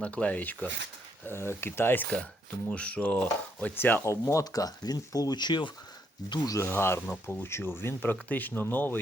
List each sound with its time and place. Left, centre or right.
0.0 s speech: centre
1.3 s speech: left
2.6 s speech: centre
4.0 s speech: left
6.5 s speech: left